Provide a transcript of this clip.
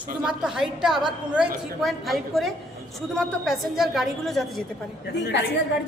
শুধুমাত্র হাইটটা আবার পুনরায় 3.5 করে শুধুমাত্র প্যাসেঞ্জার গাড়িগুলো যাতে যেতে পারে। প্যাসেঞ্জার গাড়ি।